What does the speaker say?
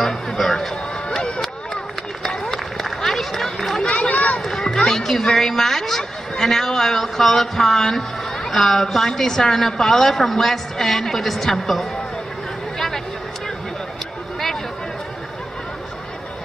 Hubert. Thank you very much. And now I will call upon Bhante Saranapala from West End Buddhist Temple.